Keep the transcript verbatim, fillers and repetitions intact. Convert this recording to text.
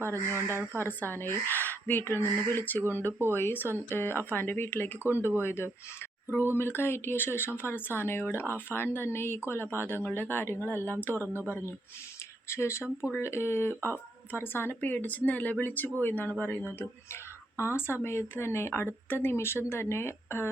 പറഞ്ഞുകൊണ്ടാണ് ഫർസാനയെ വീട്ടിൽ നിന്ന് വിളിച്ചുകൊണ്ട് പോയി അഫാന്റെ വീട്ടിലേക്ക് കൊണ്ടുപോയത്. റൂമിൽ കയറ്റിയ ശേഷം ഫർസാനയോട് അഫാൻ തന്നെ ഈ കൊലപാതകങ്ങളുടെ കാര്യങ്ങളെല്ലാം തുറന്നു പറഞ്ഞു. ശേഷം പുള്ളി ഫർസാന പേടിച്ച് നിലവിളിച്ചു പോയി എന്നാണ് പറയുന്നത്. ആ സമയത്ത് തന്നെ അടുത്ത നിമിഷം തന്നെ.